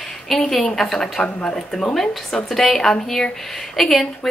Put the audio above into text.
Anything I feel like talking about at the moment. So today I'm here again with